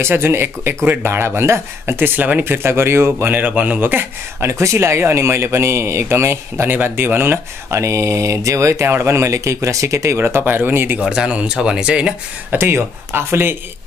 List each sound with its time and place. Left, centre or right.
0.0 s speech: right
3.3 s speech: right
4.5 s speech: right
7.8 s speech: right
11.0 s speech: centre
12.4 s speech: right